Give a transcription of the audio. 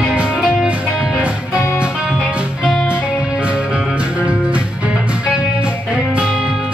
(no speech)